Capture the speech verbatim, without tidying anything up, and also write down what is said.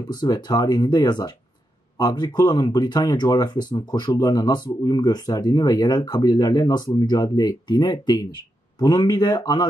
Yapısı ve tarihini de yazar. Agricola'nın Britanya coğrafyasının koşullarına nasıl uyum gösterdiğini ve yerel kabilelerle nasıl mücadele ettiğine değinir. Bunun bir de ana